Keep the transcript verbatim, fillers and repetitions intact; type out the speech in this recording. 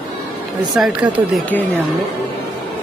इस साइड का तो देखे ही नहीं हम लोग।